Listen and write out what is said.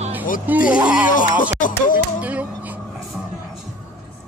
Oddio! Dio.